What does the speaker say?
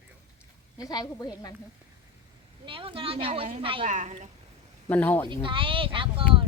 นี่ใช่คุณบ่เห็นมัน แน่มันก็นอนแต่หัวสิไข่ มันหอน สิไข่สามก่อน